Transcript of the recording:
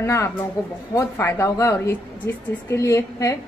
आप लोगों को बहुत फ़ायदा होगा। और ये जिस चीज़ के लिए है।